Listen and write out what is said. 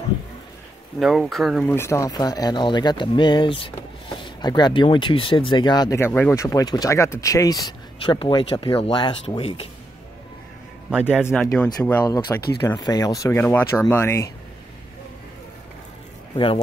No Colonel Mustafa at all. They got the Miz. I grabbed the only two Sids they got. They got regular Triple H, which I got the Chase Triple H up here last week. My dad's not doing too well. It looks like he's going to fail, so we got to watch our money. We got to